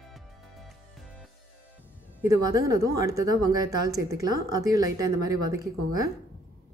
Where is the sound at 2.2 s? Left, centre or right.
Centre.